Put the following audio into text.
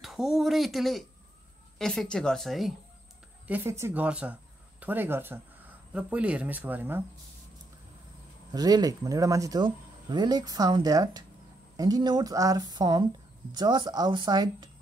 थोरै त्यसले एफेक्ट चाहिँ गर्छ है, एफेक्ट चाहिँ गर्छ, थोरै गर्छ। र पहिले हेरौँ यसको बारेमा। रेलेक भन्ने एउटा मान्छे थियो। Rayleigh found that antinodes are formed just outside.